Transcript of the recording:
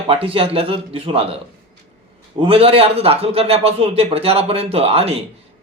पाठीशी असल्याचं दिसून आलं. उमेदवारी अर्ज दाखल करण्यापासून ते प्रचारापर्यंत आणि